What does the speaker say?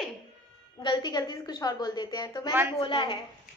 गलती गलती से कुछ और बोल देते हैं, तो मैंने बोला है।